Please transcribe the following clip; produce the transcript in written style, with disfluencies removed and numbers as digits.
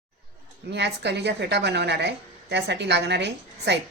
मी आज कलेजा फेटा बनवणार आहे, त्यासाठी लागणारे साहित्य.